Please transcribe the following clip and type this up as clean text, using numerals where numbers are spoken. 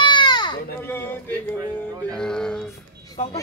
Ronaldinho.